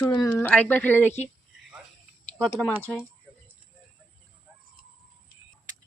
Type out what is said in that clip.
আরেকবার ফেলে দেখি কতটা মাছ হয়।